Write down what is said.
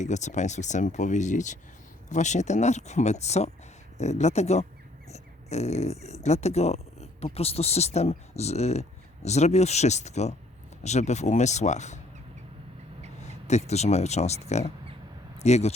Co Państwu chcemy powiedzieć, właśnie ten argument, co dlatego po prostu system zrobił wszystko, żeby w umysłach tych, którzy mają cząstkę, jego.